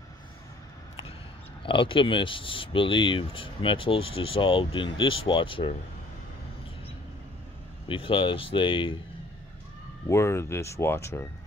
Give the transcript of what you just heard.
Alchemists believed metals dissolved in this water because they were this water.